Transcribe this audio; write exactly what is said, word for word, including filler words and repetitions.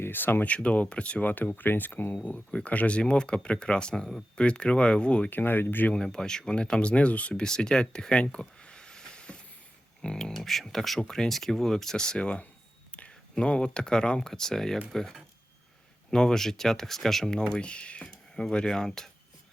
І саме чудово працювати в українському вулику. І каже, зимовка прекрасна. Відкриваю вулик і навіть бджіл не бачу. Вони там знизу собі сидять тихенько. В общем, так що український вулик — це сила. Ну, от така рамка — це якби нове життя, так скажем, новий варіант.